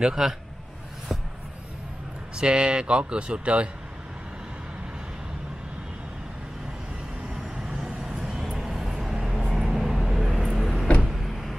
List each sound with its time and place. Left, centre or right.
0.0 s a man's voice: centre
2.3 s speech: right
7.7 s vehicle: centre